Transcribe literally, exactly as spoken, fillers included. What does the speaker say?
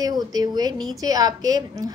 होते हुए नीचे आपके।